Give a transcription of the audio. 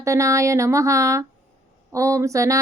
सनातनाय नमः. ओम.